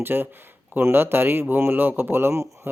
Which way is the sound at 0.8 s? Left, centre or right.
Right.